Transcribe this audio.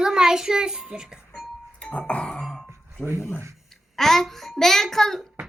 Ayşe Öztürk. Aa, söyleme. Ben.